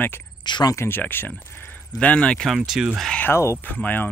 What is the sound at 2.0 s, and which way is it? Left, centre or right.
Speech, centre.